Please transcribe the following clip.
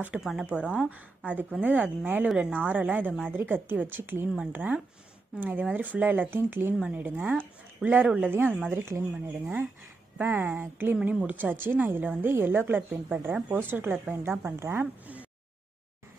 Craft பண்ண போகிறோம். அதுக்கு வந்து அது மேலே உள்ள நாரெல்லாம் இதை மாதிரி கத்தி வச்சு க்ளீன் பண்ணுறேன். இதே மாதிரி ஃபுல்லாக எல்லாத்தையும் க்ளீன் பண்ணிவிடுங்க. உள்ளார உள்ளதையும் அது மாதிரி க்ளீன் பண்ணிவிடுங்க. இப்போ க்ளீன் பண்ணி முடிச்சாச்சு. நான் இதில் வந்து yellow colour paint பண்ணுறேன். Poster colour paint தான் பண்ணுறேன்.